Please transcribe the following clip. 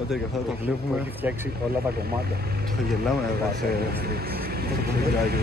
Και αυτά τα βλέπουμε. Έχει φτιάξει όλα τα κομμάτια. Και θα γελάμε σε αυτό το βιντεάκι.